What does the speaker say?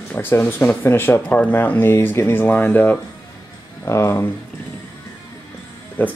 Like I said, I'm just going to finish up hard mounting these, getting these lined up. That's